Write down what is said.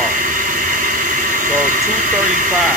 So 235.